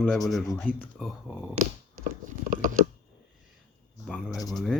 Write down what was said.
বাংলায় বলে রোহিত, ওহো, বাংলায় বলে।